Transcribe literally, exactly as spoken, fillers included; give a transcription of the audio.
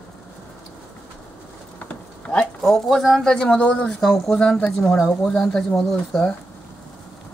はい、お子さんたちもどうですか？お子さんたちもほら、お子さんたちもどうですか？